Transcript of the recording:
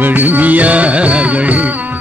விழுமியார்கள்.